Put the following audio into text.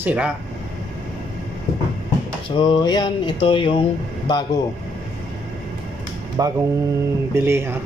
Sira. So, ayan, ito yung bago. Bagong bili ha.